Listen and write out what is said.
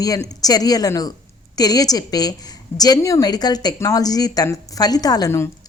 చర్యలను తెలియచెప్పే జన్యు medical technology తన ఫలితాలను.